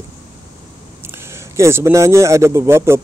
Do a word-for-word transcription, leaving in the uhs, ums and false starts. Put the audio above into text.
Okey, sebenarnya ada beberapa.